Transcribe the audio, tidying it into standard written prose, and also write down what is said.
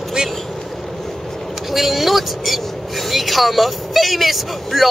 Will not become a famous.